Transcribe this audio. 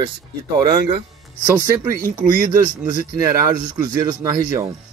e Tauranga são sempre incluídas nos itinerários dos cruzeiros na região.